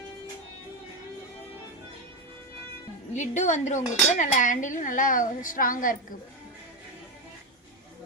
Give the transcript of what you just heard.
Lid வந்துடும் உங்களுக்கு. நல்லா ஹேண்டிலும் நல்லா ஸ்ட்ராங்காக இருக்குது.